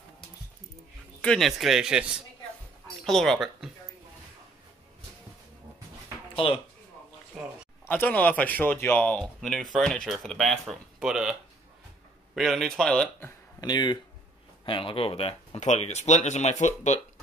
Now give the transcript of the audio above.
Goodness gracious. Hello, Robert. Hello. I don't know if I showed y'all the new furniture for the bathroom, but we got a new toilet, a new... Hang on, I'll go over there. I'm probably gonna get splinters in my foot, but...